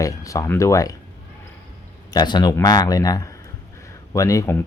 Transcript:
ซ้อมด้วย แต่สนุกมากเลยนะ วันนี้ผม